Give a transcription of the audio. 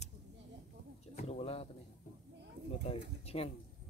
ជាស្រួលទៅនេះមើលទៅឆ្ងាញ់។